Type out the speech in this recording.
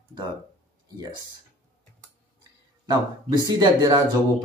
The yes. Now we see that there are job.